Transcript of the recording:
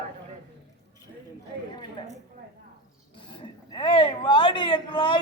ஏய் வாடி என்றாய்.